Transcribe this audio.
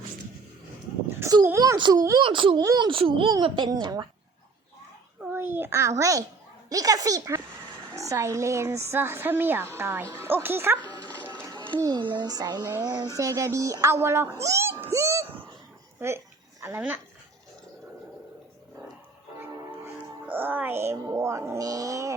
สู่ม่วงสู่ม่วงสู่ม่วงสู่ม่วงมันเป็นอย่างวะ เฮ้ยอ้าวเฮ้ยลิขสิทธิ์ฮะ ใส่เลนซะถ้าไม่อยากตาย โอเคครับ นี่เลยใส่เลยเซกาดีเอาวะลอ เฮ้ยอะไรวะน่ะ เอ้ยพวกนี้